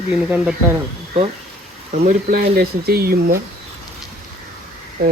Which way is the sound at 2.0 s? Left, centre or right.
Right.